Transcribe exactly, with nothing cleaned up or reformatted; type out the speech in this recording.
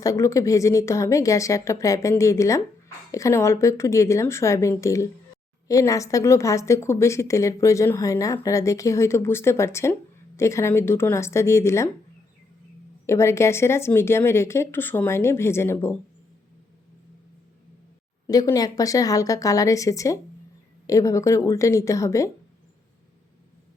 নাস্তাগুলোকে ভেজে নিতে হবে। গ্যাসে একটা ফ্রাই প্যান দিয়ে দিলাম। এখানে অল্প একটু দিয়ে দিলাম সয়াবিন তেল। এই নাস্তাগুলো ভাজতে খুব বেশি তেলের প্রয়োজন হয় না, আপনারা দেখে হয়তো বুঝতে পারছেন। তো এখানে আমি দুটো নাস্তা দিয়ে দিলাম। এবার গ্যাসের আঁচ মিডিয়ামে রেখে একটু সময় নিয়ে ভেজে নেব। দেখুন এক পাশে হালকা কালার এসেছে, এভাবে করে উল্টে নিতে হবে।